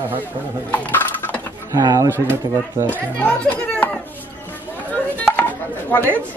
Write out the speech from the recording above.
হ্যাঁ, ওই সোজা করতে। কলেজ।